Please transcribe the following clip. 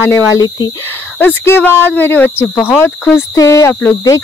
आने वाली थी। उसके बाद मेरे बच्चे बहुत खुश थे, आप लोग देख।